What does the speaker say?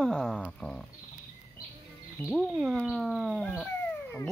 Bunga.